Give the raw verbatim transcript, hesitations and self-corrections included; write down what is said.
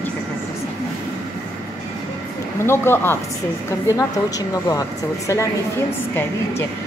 Какая красота. Много акций. У комбината очень много акций. Вот салями финская, видите,